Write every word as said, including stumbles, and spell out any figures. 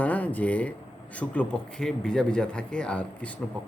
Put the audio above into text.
যে শুক্লপক্ষে ভিজা ভিজা থাকে আর কৃষ্ণপক্ষে।